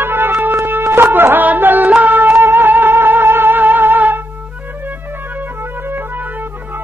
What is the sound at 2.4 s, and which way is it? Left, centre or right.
Music, right.